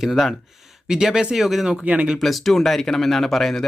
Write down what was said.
വിദ്യാഭ്യാസ യോഗ്യത നോക്കുകയാണെങ്കിൽ +2 ഉണ്ടായിരിക്കണമെന്നാണ് പറയുന്നത്.